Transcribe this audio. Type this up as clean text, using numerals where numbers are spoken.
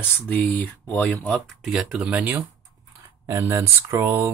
Press the volume up to get to the menu, and then scroll.